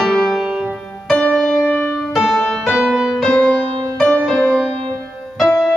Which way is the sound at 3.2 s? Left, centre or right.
Centre.